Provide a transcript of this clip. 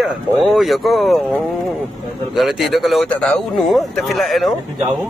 Oh, ya ko. Oh. Kalau tidak, kalau orang tak tahu nu, traffic light tu. Itu jauh.